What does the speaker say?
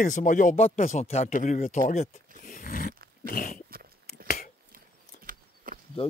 Som har jobbat med sånt här överhuvudtaget.